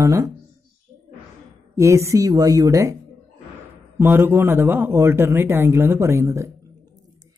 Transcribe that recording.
ആണ് ACYയുടെ മറുകോൺ അഥവാ alternate angle എന്ന് പറയുന്നത്.